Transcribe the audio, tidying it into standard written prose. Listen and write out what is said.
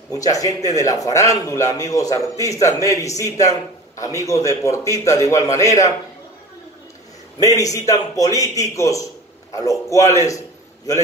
Mucha gente de la farándula, amigos artistas me visitan, amigos deportistas de igual manera. Me visitan políticos a los cuales yo les